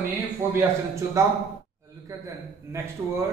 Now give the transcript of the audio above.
Phobias చూద్దాం. Look at the next word.